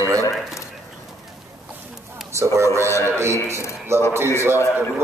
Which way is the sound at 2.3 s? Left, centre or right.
Right.